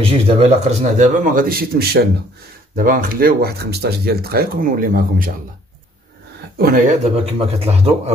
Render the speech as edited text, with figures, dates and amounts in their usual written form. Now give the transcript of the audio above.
جيش دابا الا قرصنا دابا ما غاديش يتمشى لنا. دابا نخليوه واحد 15 ديال الدقائق ونولي معكم ان شاء الله. وهنايا دابا كما كتلاحظوا.